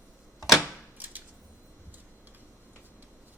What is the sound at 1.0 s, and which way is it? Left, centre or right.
Scissors, right.